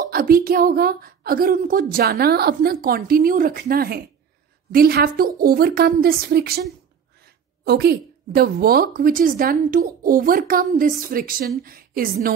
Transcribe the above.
अभी क्या होगा, अगर उनको जाना अपना कंटिन्यू रखना है, they'll have to overcome this friction. Okay, the work which is done to overcome this friction is known.